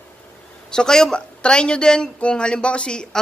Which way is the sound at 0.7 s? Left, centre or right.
Centre.